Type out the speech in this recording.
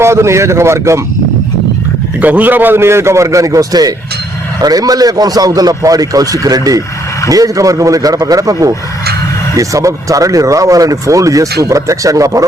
నియోజకవర్గం. ఇక హుజురాబాద్ నియోజకవర్గానికి వస్తే అక్కడ ఎమ్మెల్యే కొనసాగుతున్న పాడి కౌశిక్ రెడ్డి నియోజకవర్గంలో గడప గడపకు ఈ సభకు తరలి రావాలని ఫోన్లు చేస్తూ ప్రత్యక్షంగా.